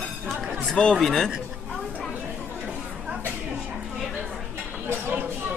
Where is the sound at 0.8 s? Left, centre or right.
Centre.